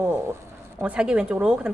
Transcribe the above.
자기 왼쪽으로. 그다음.